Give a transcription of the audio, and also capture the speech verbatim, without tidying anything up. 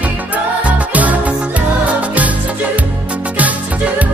What's love got to do? Got to do.